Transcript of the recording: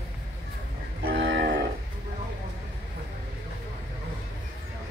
(no speech)